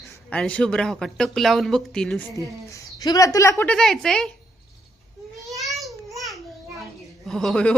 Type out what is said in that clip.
आणि शुभ्रा हो का टक लावून बघती नुसती. शुभ्रा, तुला कुठे जायचंय? होय.